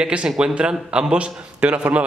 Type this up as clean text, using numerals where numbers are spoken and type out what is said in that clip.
Ya que se encuentran ambos de una forma.